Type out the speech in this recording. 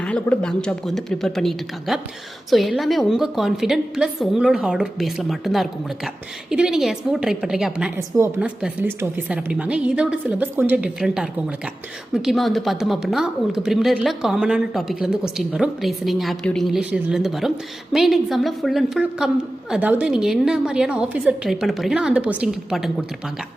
மேலே கூட பேங்க் ஜாப்க்கு வந்து ப்ரிப்பேர் பண்ணிட்டு இருக்காங்க. ஸோ எல்லாமே உங்கள் கான்ஃபிடென்ட் ப்ளஸ் உங்களோட ஹார்ட் ஒர்க் பேஸில் மட்டும்தான் இருக்கும் உங்களுக்கு. இதுவே நீங்கள் எஸ்ஓ ட்ரை பண்ணுறீங்க அப்படின்னா, எஸ்ஓ அப்படின்னா ஸ்பெஷலிஸ்ட் ஆஃபீஸர் அப்படிம்பாங்க. இதோட சிலபஸ் கொஞ்சம் டிஃப்ரெண்ட்டாக இருக்கும் உங்களுக்கு. முக்கியமாக வந்து பார்த்தோம் அப்படின்னா உங்களுக்கு ப்ரிலிமினரியில் காமனான டாப்பிக்லேருந்து கொஸ்டின் வரும். Reasoning, aptitude, English இதுலேருந்து வரும். மெயின் எக்ஸாமில் full and full அதாவது நீங்கள் என்ன மாதிரியான ஆஃபீஸர் ட்ரை பண்ண போகிறீங்கன்னா அந்த போஸ்டிங் இம்பார்ட்டன்ட் கொடுத்துருப்பாங்க.